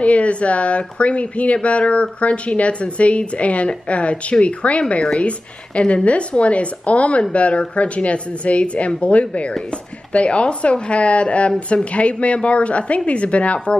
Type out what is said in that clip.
Is creamy peanut butter, crunchy nuts and seeds, and chewy cranberries. And then this one is almond butter, crunchy nuts and seeds, and blueberries. They also had some caveman bars. I think these have been out for a